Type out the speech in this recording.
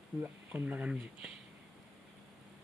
うわ、こんな感じ。